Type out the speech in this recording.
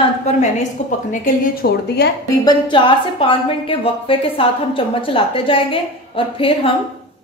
आंच पर मैंने इसको पकने के लिए छोड़ दिया है। तकरीबन 4 से 5 मिनट के वक्फे के साथ हम चम्मच चलाते जाएंगे और फिर हम